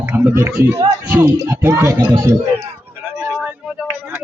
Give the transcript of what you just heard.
আমরা দেখছি সেই আতঙ্ক একাদশের।